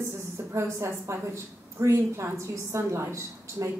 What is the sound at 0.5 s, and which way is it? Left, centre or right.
A woman's voice, right.